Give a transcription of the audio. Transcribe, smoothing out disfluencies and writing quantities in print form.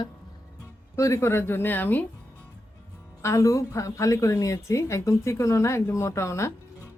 তৈরি করার জন্য আমি আলু ফালি করে নিয়েছি, একদম চিকনও না একদম মোটাও না।